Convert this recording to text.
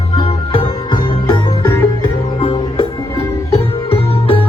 (no speech)